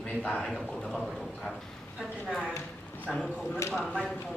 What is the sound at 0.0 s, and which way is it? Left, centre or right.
A man's voice, left.